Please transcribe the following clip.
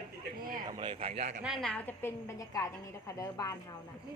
เนี่ย ทำอะไรทางยากกัน หน้าหนาวจะเป็นบรรยากาศอย่างนี้นะคะเด้อบ้านเฮานะ